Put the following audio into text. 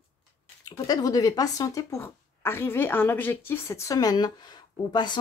Peut-être vous devez patienter pour arriver à un objectif cette semaine. Ou